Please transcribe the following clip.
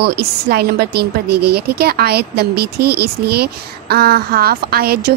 इस slide number 3 पर दी गई है, ठीक है। आयत लंबी थी इसलिए हाफ आयत जो।